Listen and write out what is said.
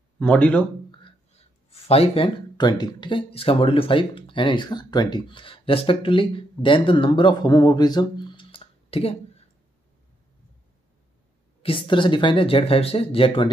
Modulo 5 and 20, ठीक है, इसका मॉड्यूलो 5 एंड इसका 20 respectively, then the number of homomorphism, ठीक है, किस तरह से डिफाइंड है, Z5 से Z20।